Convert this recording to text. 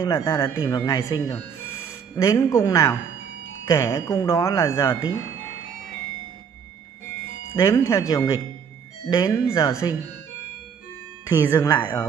Tức là ta đã tìm được ngày sinh rồi. Đến cung nào kể cung đó là giờ Tý. Đếm theo chiều nghịch đến giờ sinh thì dừng lại ở.